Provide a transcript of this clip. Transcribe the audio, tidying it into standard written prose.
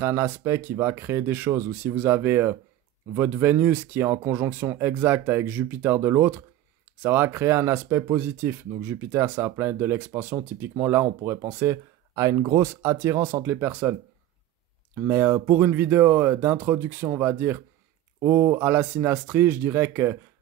Un aspect qui va créer des choses. Ou si vous avez votre Vénus qui est en conjonction exacte avec Jupiter de l'autre, ça va créer un aspect positif. Donc Jupiter, c'est la planète de l'expansion. Typiquement, là, on pourrait penser à une grosse attirance entre les personnes. Mais pour une vidéo d'introduction, on va dire, à la synastrie, je dirais que